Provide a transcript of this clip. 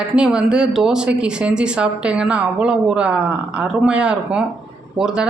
சட்னி வந்து தோசைக்கு செஞ்சு சாப்பிட்டீங்கன்னா அவ்வளோ ஒரு அருமையாக இருக்கும். ஒரு தடவை.